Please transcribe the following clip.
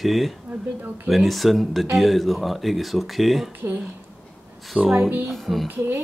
Okay. Rabbit okay. Venison, the deer is egg is okay. Okay. So soybean okay.